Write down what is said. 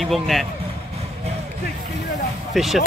Wrong net. Fisher.